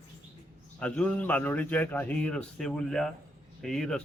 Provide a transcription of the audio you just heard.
अजून बांदोडेचे काही रस्ते उरल्या, तेय रस्ते.